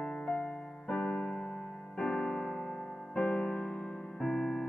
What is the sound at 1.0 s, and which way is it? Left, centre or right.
Keyboard, left.